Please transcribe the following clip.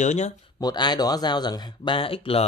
Nhớ nhé, một ai đó giao rằng 3XL.